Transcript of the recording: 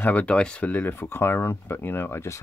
Have a dice for Lilith or Chiron, but you know, I just